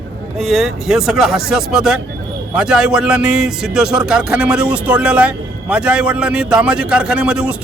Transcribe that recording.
नाही, हे सगळं हास्यास्पद आहे. माझ्या आईवडिलांनी सिद्धेश्वर कारखान्यामध्ये ऊस तोडलेला आहे. माझ्या आईवडिलांनी दामाजी कारखान्यामध्ये ऊस.